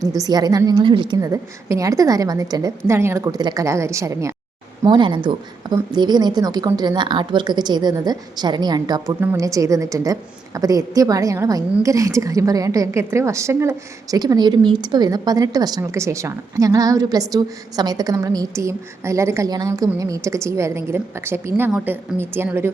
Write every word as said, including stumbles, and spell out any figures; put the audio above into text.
Neethu C R എന്നാണ് ഞങ്ങളെ വിളിക്കുന്നത്. പിന്നെ അടുത്ത താരം വന്നിട്ടുണ്ട്. ഇതാണ് ഞങ്ങളുടെ കൂട്ടത്തിലെ കലാകാരി ശരണ്യ, മോൻ അനന്തു. അപ്പം ദേവിക നേരത്തെ നോക്കിക്കൊണ്ടിരുന്ന ആർട്ട് വർക്കൊക്കെ ചെയ്തു തന്നത് ശരണ്യാണ് കേട്ടോ. അപ്പൂട്ടിന് മുന്നേ ചെയ്തു തന്നിട്ടുണ്ട്. അപ്പോൾ ഇത് എത്തിയ പാടെ ഞങ്ങൾ ഭയങ്കരമായിട്ട് കാര്യം പറയാൻ കേട്ടോ. ഞങ്ങൾക്ക് എത്രയോ വർഷങ്ങൾ, ശരിക്കും പറഞ്ഞാൽ ഈ ഒരു മീറ്റപ്പ് വരുന്നത് പതിനെട്ട് വർഷങ്ങൾക്ക് ശേഷമാണ്. ഞങ്ങൾ ആ ഒരു പ്ലസ് ടു സമയത്തൊക്കെ നമ്മൾ മീറ്റ് ചെയ്യും, എല്ലാവരും കല്യാണങ്ങൾക്ക് മുന്നേ മീറ്റൊക്കെ ചെയ്യുമായിരുന്നെങ്കിലും പക്ഷേ പിന്നെ അങ്ങോട്ട് മീറ്റ് ചെയ്യാനുള്ളൊരു.